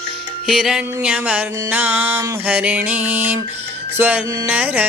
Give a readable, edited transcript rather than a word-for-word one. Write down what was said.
हिरण्यवर्णां हरिणीं.